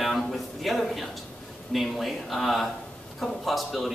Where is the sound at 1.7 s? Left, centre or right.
Centre.